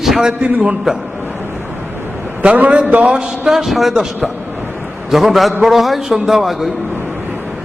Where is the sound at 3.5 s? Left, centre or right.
Centre.